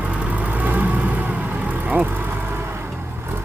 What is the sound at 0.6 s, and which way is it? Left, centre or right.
Vehicle, right.